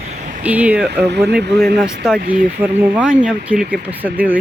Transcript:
І вони були на стадії формування, тільки посадили.